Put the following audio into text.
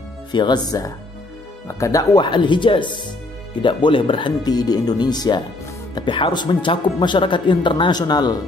Fi Gaza. Maka dakwah Al-Hijaz tidak boleh berhenti di Indonesia, tapi harus mencakup masyarakat internasional.